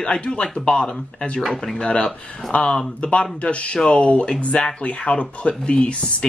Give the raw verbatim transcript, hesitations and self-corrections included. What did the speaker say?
I do like the bottom as you're opening that up. Um, the bottom does show exactly how to put the stand.